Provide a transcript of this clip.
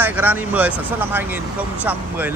Grand i10 sản xuất năm 2015.